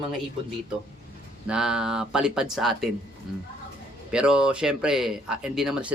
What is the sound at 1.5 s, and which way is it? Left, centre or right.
Speech, centre.